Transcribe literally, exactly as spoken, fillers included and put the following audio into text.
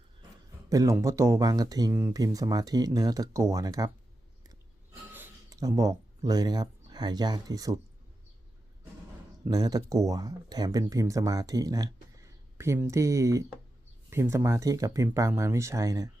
เป็นหลวงพ่อโตบางกระทิงพิมพ์สมาธิเนื้อตะกั่วนะครับ เราบอกเลยนะครับ หายากที่สุด เนื้อตะกั่วแถมเป็นพิมพ์สมาธินะ พิมพ์ที่พิมพ์สมาธิกับพิมพ์ปางมารวิชัยเนี่ย